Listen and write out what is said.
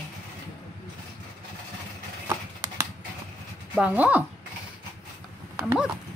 Bango. Amot.